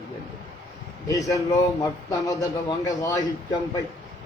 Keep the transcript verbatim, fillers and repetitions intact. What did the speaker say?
దేశంలో మొట్టమొదట వంగ సాహిత్యంపై.